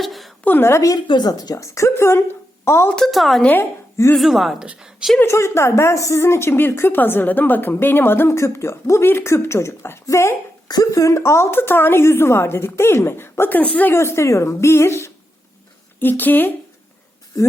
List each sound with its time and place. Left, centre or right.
0.0 s a sound: centre
0.8 s speech: left
1.5 s a woman's voice: left
3.1 s a woman's voice: centre
4.6 s a woman's voice: centre
5.2 s a woman's voice: left
6.2 s a woman's voice: left
8.3 s a woman's voice: left
10.7 s a woman's voice: left
11.2 s a woman's voice: left
13.6 s speech: left
13.9 s a woman's voice: left
16.0 s a woman's voice: left